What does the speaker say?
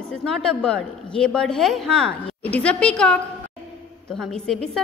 This is not a bird. ये bird है? हाँ, it is a peacock. तो हम इसे भी।